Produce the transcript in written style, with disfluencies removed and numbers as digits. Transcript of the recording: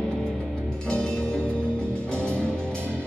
(no speech)